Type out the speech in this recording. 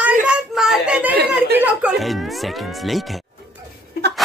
मारते नहीं लड़की लोग को। 10 seconds later.